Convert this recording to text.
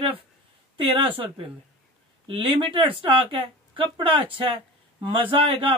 सिर्फ 1300 रुपए में। लिमिटेड स्टॉक है, कपड़ा अच्छा है, मजा आएगा।